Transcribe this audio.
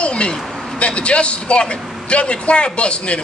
Me that the Justice Department doesn't require busing anymore.